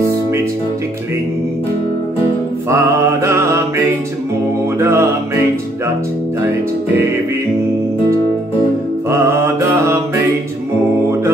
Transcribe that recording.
Mit de Klink. Vader meent, Moder meent, dat deit de Wind. Vader meent, Moder.